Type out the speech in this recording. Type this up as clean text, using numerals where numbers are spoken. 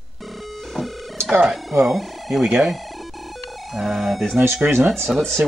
Alright, well, here we go. There's no screws in it, so let's see